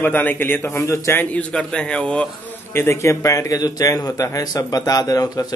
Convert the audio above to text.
बताने के लिए। तो हम जो चैन यूज करते हैं वो ये देखिए, पैंट का जो चैन होता है सब बता दे रहा हूँ थोड़ा सा।